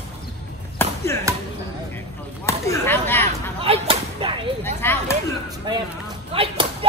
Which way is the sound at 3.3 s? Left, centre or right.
Centre.